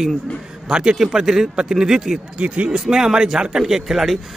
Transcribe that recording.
भारतीय टीम प्रतिनिधित्व की थी, उसमें हमारे झारखंड के एक खिलाड़ी।